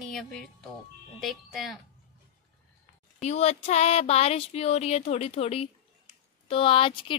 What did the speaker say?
नहीं अभी, तो देखते हैं। व्यू अच्छा है, बारिश भी हो रही है थोड़ी थोड़ी। तो आज की।